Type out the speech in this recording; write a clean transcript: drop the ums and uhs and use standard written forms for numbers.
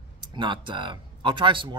Not, I'll try some more.